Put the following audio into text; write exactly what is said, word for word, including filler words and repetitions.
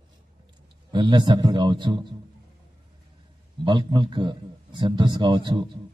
Wellness centre కావచ్చు, bulk milk centres కావచ్చు.